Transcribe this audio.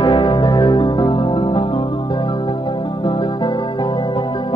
(no speech)